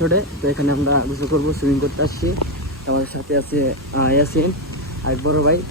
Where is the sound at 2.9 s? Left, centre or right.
Right.